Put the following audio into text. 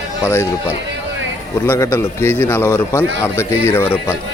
15 రూపాయలు. ఉర్లగడ్డలు కేజీ 40 రూపాయలు, అర్ధ కేజీ 20 రూపాయలు.